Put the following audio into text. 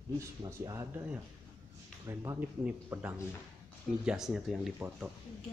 Ih, masih ada ya. Keren banget nih pedangnya. Ini jasnya tuh yang dipoto.